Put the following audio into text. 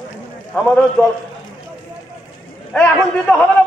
আমাদের জল এই এখন দিতে হবে না।